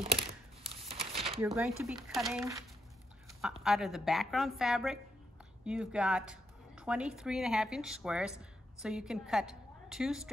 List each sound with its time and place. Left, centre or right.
0.7 s crumpling: centre
1.4 s a woman's voice: centre
3.6 s a woman's voice: centre